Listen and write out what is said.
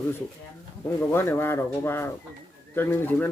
ผมก็บ่ได้ว่าดอก เพราะว่าจังหนึ่งสิแม่น